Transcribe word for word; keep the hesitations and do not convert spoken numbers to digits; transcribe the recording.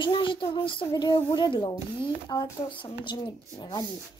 Možná, že tohle video bude dlouhý, ale to samozřejmě nevadí.